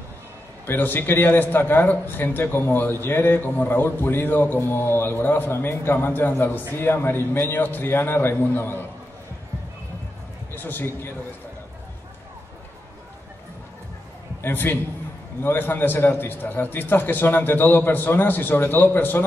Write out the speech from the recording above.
Pero sí quería destacar gente como Yere, como Raúl Pulido, como Alborada Flamenca, Amante de Andalucía, Marismeños, Triana, Raimundo Amador. Eso sí quiero destacar. En fin, no dejan de ser artistas. Artistas que son ante todo personas y sobre todo personas.